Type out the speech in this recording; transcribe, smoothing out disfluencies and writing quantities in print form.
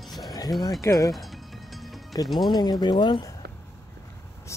So here I go. Good morning, everyone.